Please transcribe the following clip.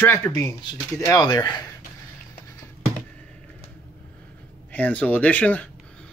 Tractor beam, so you get out of there. Hansel edition.